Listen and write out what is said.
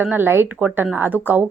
Light ಕೊಟ್ಟನ ಅದಕ್ಕೆ ಅವು.